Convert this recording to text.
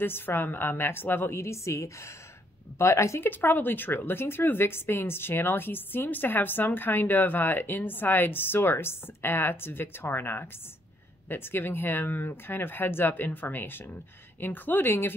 This from Max Level EDC, but I think it's probably true. Looking through Vic Spain's channel, he seems to have some kind of inside source at Victorinox that's giving him kind of heads up information, including, if